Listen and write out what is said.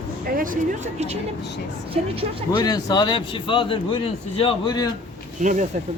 Eğer seviyorsan içelim. Sen içiyorsan Buyurun, salep şifadır. Buyurun sıcak buyurun. Şuna biraz takıl.